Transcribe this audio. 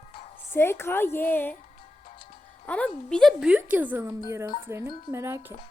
S, K, Y. Ama bir de büyük yazalım diğer harflerini, merak et.